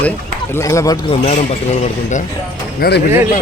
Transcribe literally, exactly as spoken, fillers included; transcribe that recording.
ఇలా ఇలా పట్టుకో మేడం, పక్కన పట్టుకుంటా మేడం ఇప్పుడు చెప్పండి.